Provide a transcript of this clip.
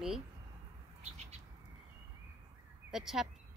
The